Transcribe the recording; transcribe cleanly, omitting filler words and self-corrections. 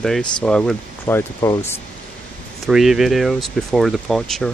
Days, so I will try to post 3 videos before departure.